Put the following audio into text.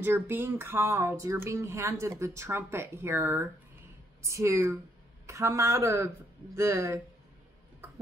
You're being called, you're being handed the trumpet here to come out of the